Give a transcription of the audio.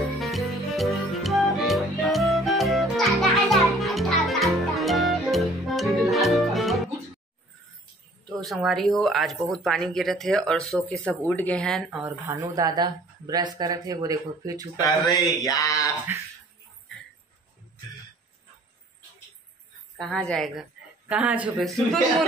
तो संगवारी हो, आज बहुत पानी गिरत हे और सो के सब उठ गए हैं और भानु दादा ब्रश करत हे, वो देखो फिर छुपा। अरे यार। कहाँ जाएगा, कहाँ छुपे? सुतुर।